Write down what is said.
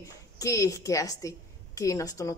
Kiihkeästi kiinnostunut.